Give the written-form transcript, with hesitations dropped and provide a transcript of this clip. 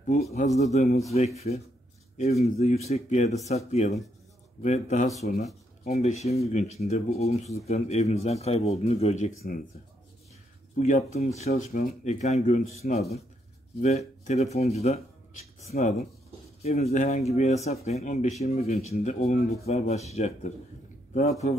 Bu hazırladığımız vekfi evimizde yüksek bir yerde saklayalım ve daha sonra 15-20 gün içinde bu olumsuzlukların evimizden kaybolduğunu göreceksinizdir. Bu yaptığımız çalışmanın ekran görüntüsünü alın ve telefoncuda çıktısını alın. Evinizde herhangi bir yere saklayın. 15-20 gün içinde olumluluklar başlayacaktır. Daha